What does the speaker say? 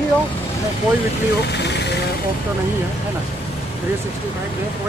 Of? नहीं, कोई weekly off तो नहीं है, है ना। 365 डेज।